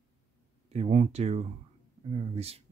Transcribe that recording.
They won't do, at least.